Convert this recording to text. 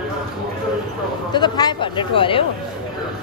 त्यो त 500को अरे हौ।